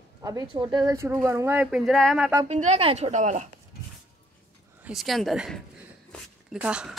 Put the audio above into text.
अभी छोटे से शुरू करूँगा। एक पिंजरा है हमारे पास, पिंजरा कहाँ है छोटा वाला? इसके अंदर दिखा।